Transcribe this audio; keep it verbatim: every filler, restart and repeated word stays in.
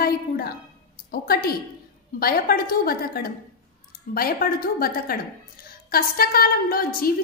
కూడా. ఒకటి, భయపడుతూ బతకడం. భయపడుతూ బతకడం. కష్టకాలంలో జీవి.